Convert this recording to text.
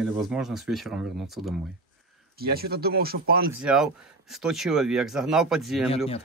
Имели возможность вечером вернуться домой. Я что-то думал, что пан взял 100 человек, загнал под землю. Нет, нет.